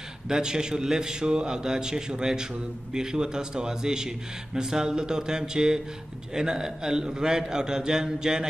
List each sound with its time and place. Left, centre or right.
0.3 s a man's voice: centre